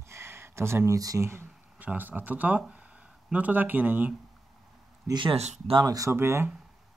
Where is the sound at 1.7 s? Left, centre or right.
Right.